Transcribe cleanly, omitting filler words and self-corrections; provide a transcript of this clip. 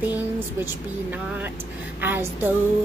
Things which be not as though.